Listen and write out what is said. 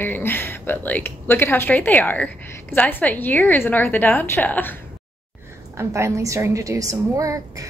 But like, look at how straight they are, because I spent years in orthodontia. I'm finally starting to do some work.